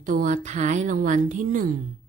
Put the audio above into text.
ตัวท้ายรางวัลที่หนึ่ง